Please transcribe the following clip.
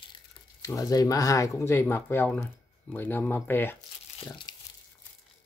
Dây mã 2 cũng dây Marvell này, 15 ampere.